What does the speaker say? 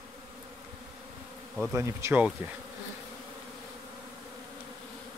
Вот они, пчелки.